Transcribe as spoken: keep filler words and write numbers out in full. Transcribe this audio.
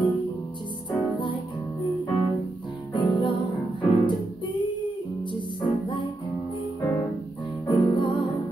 Just like me, they long to be just like me. They long.